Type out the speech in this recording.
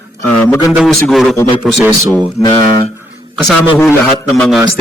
Maganda ho siguro kung may proseso na kasama ho lahat ng mga